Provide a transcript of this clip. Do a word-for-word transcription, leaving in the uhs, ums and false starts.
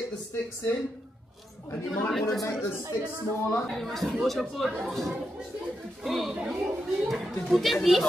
The sticks in, and you might want to make the sticks smaller. Put this.